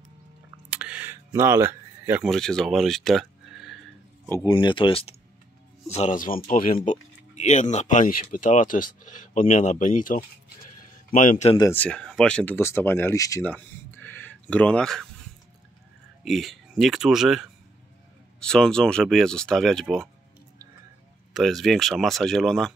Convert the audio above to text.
No ale jak możecie zauważyć, te ogólnie to jest, zaraz wam powiem, bo jedna pani się pytała, to jest odmiana Benito. Mają tendencję właśnie do dostawania liści na gronach i niektórzy sądzą, żeby je zostawiać, bo to jest większa masa zielona.